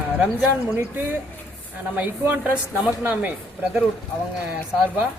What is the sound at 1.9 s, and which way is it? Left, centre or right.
A woman's voice, right.